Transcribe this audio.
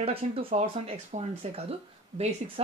Introduction to powers and ఎక్స్పోనెంట్సే కాదు, basics.